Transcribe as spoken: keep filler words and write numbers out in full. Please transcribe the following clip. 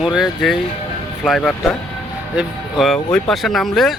মোড়ে যেই ফ্লাইওভারটা, ওই পাশে নামলে।